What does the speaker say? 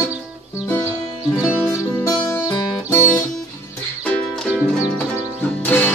(no speech)